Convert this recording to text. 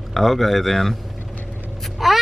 Okay, then.